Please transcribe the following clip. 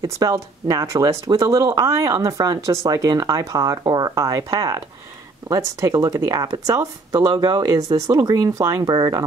It's spelled Naturalist with a little I on the front, just like in iPod or iPad. Let's take a look at the app itself. The logo is this little green flying bird on a